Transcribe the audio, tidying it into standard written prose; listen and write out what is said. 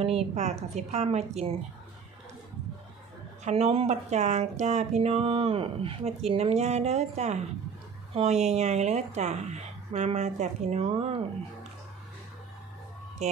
นี้ป้าก็สิพามากิน ขนมบ๊ะจ่างจ้าพี่น้อง มากินนำยายเด้อจ้า ห่อใหญ่ๆ เลยจ้า มา มาจ้าพี่น้อง แก